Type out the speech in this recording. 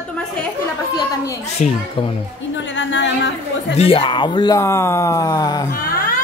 Tomarse esto y la pastilla también. Sí, cómo no. Y no le da nada más. O sea, ¡Diabla!